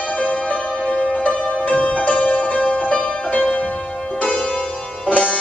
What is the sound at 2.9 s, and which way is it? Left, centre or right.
Music, left.